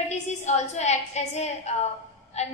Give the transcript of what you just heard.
Vertices also act as a